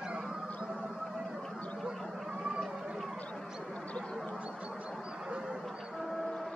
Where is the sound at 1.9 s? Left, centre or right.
Centre.